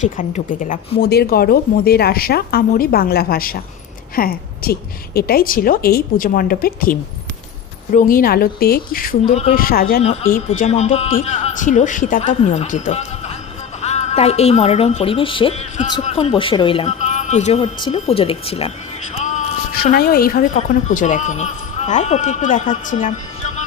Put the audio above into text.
সেখানে ঢুকে গেলাম। মোদের গরব, মোদের আশা, আমরি বাংলা ভাষা। হ্যাঁ, ঠিক এটাই ছিল এই পুজো মণ্ডপের থিম। রঙিন আলোতে কি সুন্দর করে সাজানো এই পূজা মণ্ডপটি ছিল শীতাতপ নিয়ন্ত্রিত। তাই এই মনোরম পরিবেশে কিছুক্ষণ বসে রইলাম। পুজো হচ্ছিল, পুজো দেখছিলাম। সোনাইও এইভাবে কখনো পুজো দেখেনি, তাই ওকে একটু দেখাচ্ছিলাম।